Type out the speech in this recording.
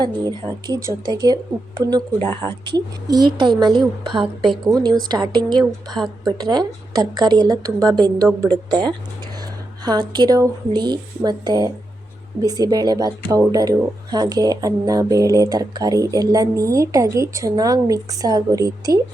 ನೀರು ಹಾಕಿ, ಜೊತೆಗೆ ಉಪ್ಪನ್ನು ಕೂಡ ಹಾಕಿ. ಈ ಟೈಮಲ್ಲಿ ಉಪ್ಪು ಹಾಕಬೇಕು. ನೀವು ಸ್ಟಾರ್ಟಿಂಗೇ ಉಪ್ಪು ಹಾಕಿಬಿಟ್ರೆ ತರಕಾರಿ ಎಲ್ಲ ತುಂಬ ಬೆಂದೋಗ್ಬಿಡುತ್ತೆ. ಹಾಕಿರೋ ಹುಳಿ ಮತ್ತು ಬಿಸಿಬೇಳೆಬಾತ್ ಪೌಡರು ಹಾಗೆ ಅನ್ನ, ಬೇಳೆ, ತರಕಾರಿ ಎಲ್ಲ ನೀಟಾಗಿ ಚೆನ್ನಾಗಿ ಮಿಕ್ಸ್ ಆಗೋ ರೀತಿ.